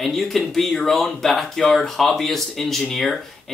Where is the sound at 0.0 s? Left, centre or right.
Centre.